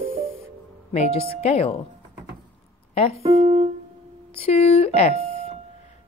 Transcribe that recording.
Major scale. F to F.